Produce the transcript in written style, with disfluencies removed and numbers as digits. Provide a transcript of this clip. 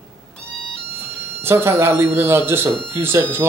Sometimes I leave it in there just a few seconds longer.